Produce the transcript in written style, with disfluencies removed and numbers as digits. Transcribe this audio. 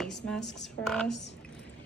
Face masks for us.